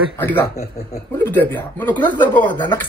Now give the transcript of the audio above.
هكذا ونبدا بها، ما ناكلهاش ضربه واحدة. نقص.